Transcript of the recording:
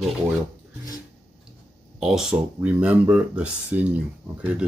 The oil. Also, remember the sinew, okay?